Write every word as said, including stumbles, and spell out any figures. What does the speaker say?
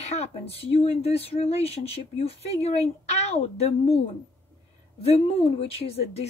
Happens, you in this relationship, you figuring out the moon. The moon, which is a